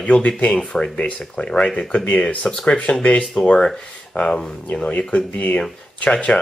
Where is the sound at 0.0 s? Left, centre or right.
Left.